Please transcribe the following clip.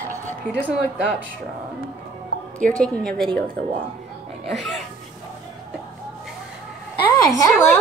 He doesn't look that strong. You're taking a video of the wall. I know. Ah, hello.